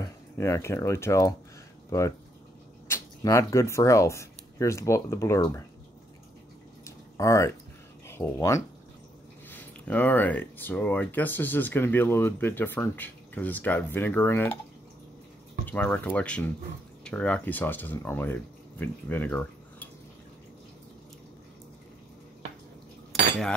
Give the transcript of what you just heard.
Yeah, I can't really tell, but not good for health. Here's the blurb. All right, hold on. All right, so I guess this is going to be a little bit different because it's got vinegar in it. To my recollection, teriyaki sauce doesn't normally have vinegar. Yeah,